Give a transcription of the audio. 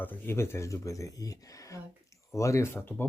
І ви теж любите. І Так. Лариса, то.